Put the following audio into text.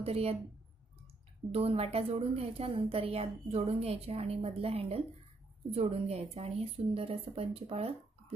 तर या दोन वाट्या जोडून घ्यायच्या, नंतर या जोडून घ्यायच्या आणि मधलं हँडल जोडून घ्यायचं आणि हे सुंदर असं पंचपाळं.